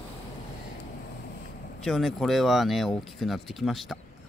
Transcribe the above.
一応ね、これはね、大きくなってきました。